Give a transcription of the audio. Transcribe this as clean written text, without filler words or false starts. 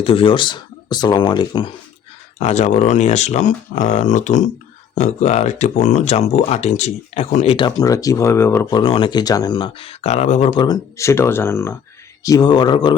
তো ভিউয়ার্স, আসসালামু আলাইকুম। আজ আবারও নিয়ে আসলাম নতুন আরেকটি পণ্য, জাম্বু 8 ইঞ্চি। এখন এটা আপনারা কিভাবে ব্যবহার করবেন অনেকেই জানেন না, কারা ব্যবহার করবেন সেটাও জানেন না, কিভাবে অর্ডার করবেন।